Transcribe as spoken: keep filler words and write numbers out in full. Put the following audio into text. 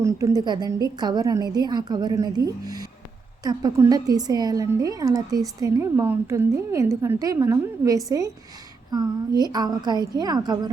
ఉంటుంది కదండి కవర్ అనేది, ఆ కవర్ అనేది తప్పకుండా తీసేయాలండి. అలా తీస్తేనే బాగుంటుంది. ఎందుకంటే మనం వేసే ఈ ఆవకాయకి ఆ కవర్.